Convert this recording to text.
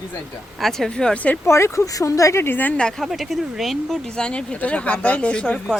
ডিজাইনটা। আচ্ছা ভিউয়ার্স, এরপরে খুব সুন্দর একটা ডিজাইন দেখাবো। এটা কিন্তু রেইনবো ডিজাইনের ভেতরে হাতায় লেস ওয়ার্ক করা।